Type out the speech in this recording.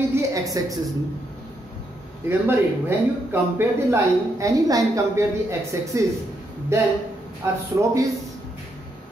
The x-axis. Remember it, when you compare the line, any line compare the x-axis, then our slope is